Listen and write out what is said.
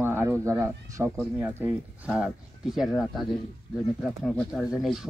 আরও যারা সহকর্মী আছে, স্যার টিচাররা, তাদের জন্য প্রার্থনা করে তার জন্য।